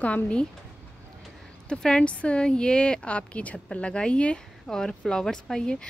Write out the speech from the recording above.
कामनी। तो फ्रेंड्स ये आपकी छत पर लगाइए और फ्लावर्स पाइए।